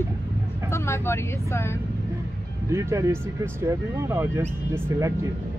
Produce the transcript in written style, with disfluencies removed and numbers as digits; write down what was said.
It's on my body, so. Do you tell your secrets to everyone or just selective?